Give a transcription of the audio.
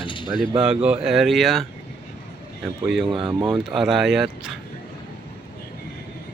Balibago area. Yan po yung Mount Arayat.